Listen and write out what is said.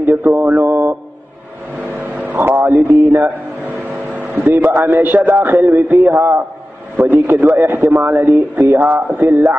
دي ټولو. خالدین، دوی به همیشه داخل وي، فیها، په دې کې دوه احتمال دي، فیها فی.